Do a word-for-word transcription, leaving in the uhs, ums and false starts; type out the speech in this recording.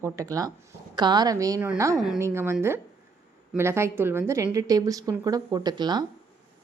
போட்டுக்கலாம். காரம் வேணும்னா நீங்கள் வந்து மிளகாய்த்தூள் வந்து ரெண்டு டேபிள் ஸ்பூன் கூட போட்டுக்கலாம்.